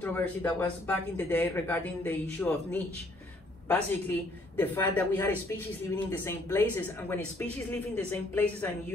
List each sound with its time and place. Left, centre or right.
0.0 s speech: centre